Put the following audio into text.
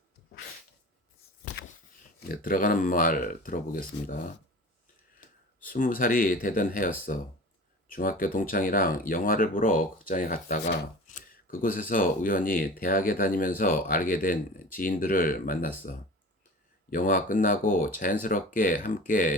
네, 들어가는 말 들어보겠습니다. 20살이 되던 해였어. 중학교 동창이랑 영화를 보러 극장에 갔다가 그곳에서 우연히 대학에 다니면서 알게 된 지인들을 만났어. 영화 끝나고 자연스럽게 함께